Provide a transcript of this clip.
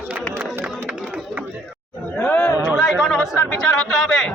জুলাই গণহত্যার বিচার হতে হবে।